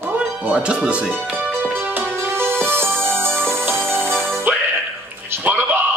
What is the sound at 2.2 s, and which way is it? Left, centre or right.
Music, right.